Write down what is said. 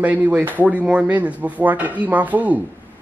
Made me wait 40 more minutes before I could eat my food.